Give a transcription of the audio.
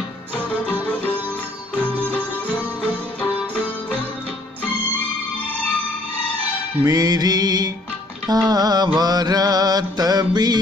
मेरी आवारा तबीयत।